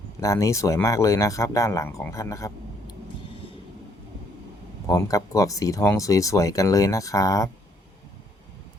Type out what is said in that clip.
ด้านนี้สวยมากเลยนะครับ ด้านหลังของท่านนะครับ พร้อมกับกรอบสีทองสวยๆกันเลยนะครับ